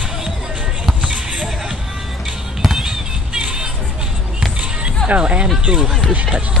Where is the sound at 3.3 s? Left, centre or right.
Right.